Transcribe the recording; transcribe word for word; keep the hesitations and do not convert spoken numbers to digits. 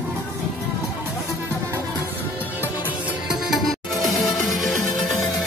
(no speech)